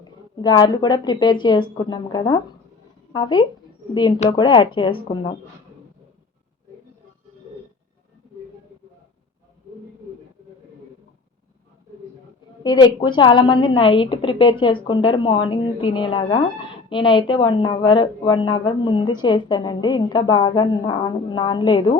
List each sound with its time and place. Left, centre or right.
0.0 s a woman's voice: centre
12.6 s a woman's voice: centre